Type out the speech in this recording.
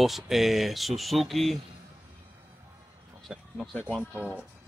Suzuki, no sé cuánto.